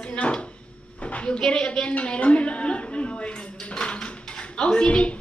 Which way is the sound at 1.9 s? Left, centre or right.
Left.